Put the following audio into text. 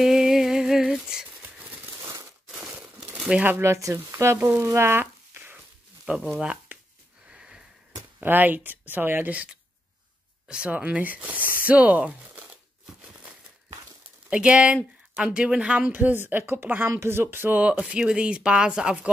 We have lots of bubble wrap. Bubble wrap. Right, sorry, I just sorting this. So, again, I'm doing hampers, a couple of hampers up, so a few of these bars that I've got.